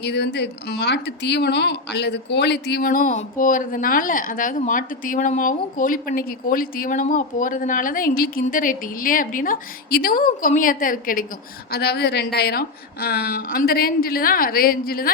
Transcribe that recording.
இது வந்து மாட்டு தீவனம் அல்லது கோழி தீவனம் போகிறதுனால, அதாவது மாட்டு தீவனமாகவும் கோழி பண்ணைக்கு கோழி தீவனமாக போகிறதுனால தான் எங்களுக்கு இந்த ரேட்டு. இல்லை அப்படின்னா இதுவும் கம்மியாக தான் கிடைக்கும். அதாவது 2000 அந்த ரேஞ்சில் தான்.